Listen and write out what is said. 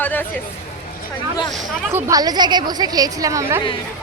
খুব ভালো জায়গায় বসে খেয়েছিলাম আমরা।